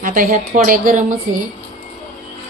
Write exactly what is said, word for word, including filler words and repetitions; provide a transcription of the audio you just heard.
आता ह्या थोड्या गरमच आहे.